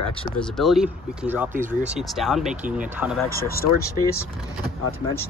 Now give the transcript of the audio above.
For extra visibility, we can drop these rear seats down, making a ton of extra storage space. Not to mention